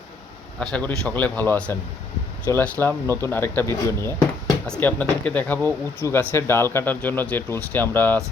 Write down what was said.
আশা করি সকলে ভালো আছেন। চলে আসলাম নতুন আরেকটা ভিডিও নিয়ে। আজকে আপনাদেরকে দেখাবো উঁচু গাছের ডাল কাটার জন্য যে টুলসটি আমরা।